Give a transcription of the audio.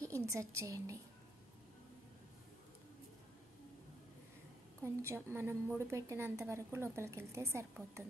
Insert చేయండి. కొంచెం మనం ముడి పెట్టినంత వరకు లోపలికి వెళ్తే సరిపోతుంది.